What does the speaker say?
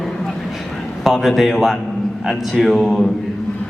From the day one until.